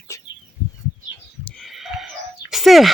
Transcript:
Все.